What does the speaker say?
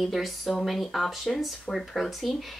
There's so many options for protein.